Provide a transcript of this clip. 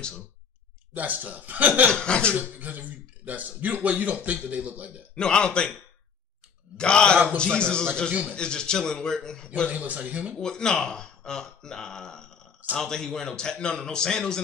So that's tough. Because if you you don't think that they look like that. No, I don't think God or Jesus looks like a human. Is just chilling where you don't think he looks like a human? What, nah. I don't think he wearing no sandals.